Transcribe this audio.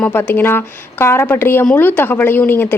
பார்த்தீங்கன்னா காரை பற்றிய முழு தகவலையும் நீங்கள்